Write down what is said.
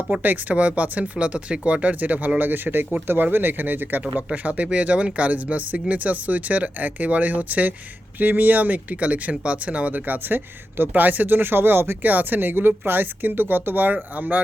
কাপড়টা এক্সট্রাভাবে পাচ্ছেন ফুলাতা 3/4, যেটা ভালো লাগে সেটাই করতে পারবেন। এখানে এই যে ক্যাটালগটা সাথে পেয়ে যাবেন। কারিজমা সিগনেচার সুইচের একেবারে হচ্ছে প্রিমিয়াম একটি কালেকশন পাচ্ছেন আমাদের কাছে। তো প্রাইসের জন্য সবাই অপেক্ষা আছেন। এগুলোর প্রাইস কিন্তু গতবার আমরা